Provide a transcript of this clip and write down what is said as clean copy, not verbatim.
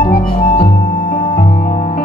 (no speech)